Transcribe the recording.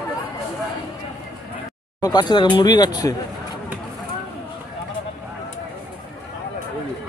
কাটছে দেখো, মুরগি কাটছে।